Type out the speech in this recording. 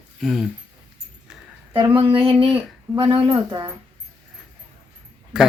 तर मग ह्यांनी बनवलं होतं. काय?